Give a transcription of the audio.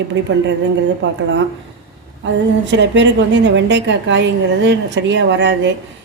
எப்படி பண்ணுறதுங்கிறது பார்க்கலாம். அது சில பேருக்கு வந்து இந்த வெண்டைக்காய் காய்ங்கிறது சரியாக வராது.